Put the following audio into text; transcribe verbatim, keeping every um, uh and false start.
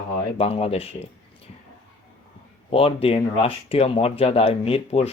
হয় বাংলাদেশে। পরদিন রাষ্ট্রীয় মর্যাদায় মিরপুর।